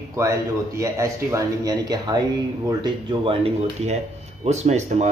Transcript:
Coil जो होती है HT winding यानी कि हाई वोल्टेज जो वाइंडिंग होती है उसमें इस्तेमाल।